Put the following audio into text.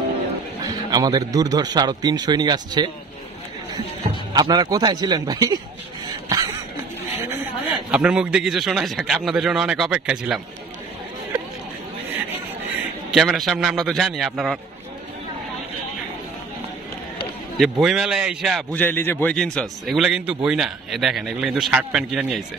আমাদের দুর্ধর্ষ আরো 3 সৈনিক আসছে। আপনারা কোথায় ছিলেন ভাই? আপনার মুখ দিয়ে কিছু শোনা যাক, আপনাদের জন্য অনেক অপেক্ষায় ছিলাম। ক্যামেরার সামনে আমরা তো জানি আপনারা যে বই মেলায় আইসা বুঝাইলি যে বই কিনছস, এগুলা কিন্তু বই না, এ দেখেন এগুলো কিন্তু শার্ট প্যান্ট কিনে নিয়ে আইছে।